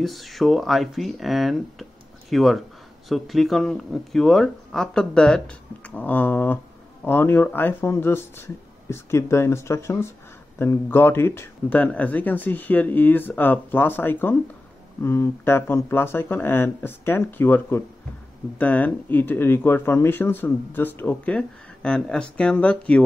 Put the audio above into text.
Show IP and QR. So click on QR. After that, on your iPhone, just skip the instructions, then got it. Then as you can see, here is a plus icon. Tap on plus icon and scan QR code. Then it requires permissions, just okay, and scan the QR.